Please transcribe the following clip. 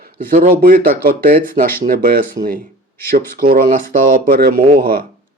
Зроби так, Отець наш Небесний, щоб скоро настала перемога.